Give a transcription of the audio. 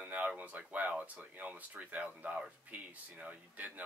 And now everyone's like, wow, it's like, you know, almost $3,000 a piece. You know, you did know.